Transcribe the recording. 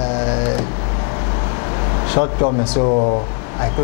Shortcomings, so I couldn't.